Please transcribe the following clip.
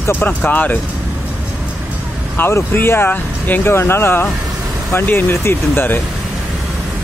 அதுக்கப்புறம் காரு. அவர் ஃப்ரீயாக எங்கே வேணாலும் வண்டியை நிறுத்திட்டு இருந்தார்.